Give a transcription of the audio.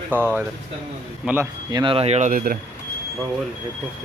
ಇದೆ. ಮಲ್ಲ ಏನಾರ ಹೇಳೋದಿದ್ರೆ.